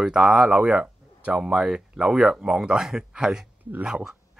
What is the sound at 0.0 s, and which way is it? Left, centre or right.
Speech, centre.